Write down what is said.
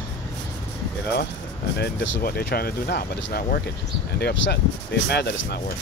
You know, and then this is what they're trying to do now, but it's not working. And they're upset. They're mad that it's not working.